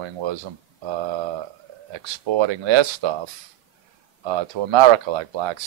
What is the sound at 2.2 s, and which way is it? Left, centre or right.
Speech, right.